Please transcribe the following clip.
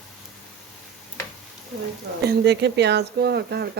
देखें, प्याज को हल्का हल्का।